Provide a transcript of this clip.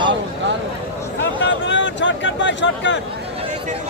নয়ন shortcut ভাই, shortcut.